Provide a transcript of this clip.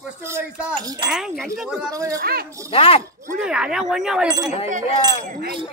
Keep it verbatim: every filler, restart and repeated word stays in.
குஷ்டரோகி சார். ஒரு வாரமா எப்படி இருக்கும்? குடி, அதே ஒண்ணே வழி குடி. ஐயா.